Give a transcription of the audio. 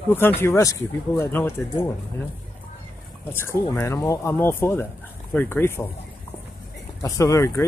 People come to your rescue. People that know what they're doing, you know? That's cool, man. I'm all for that. Very grateful. I feel very grateful.